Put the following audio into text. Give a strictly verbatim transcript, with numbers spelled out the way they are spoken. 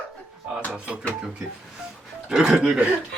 알았어, 알았어. 오케이, 오케이, 오케이. 여기까지, 여기까지.